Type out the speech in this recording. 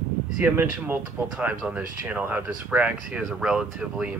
See, I mentioned multiple times on this channel how dyspraxia is a relatively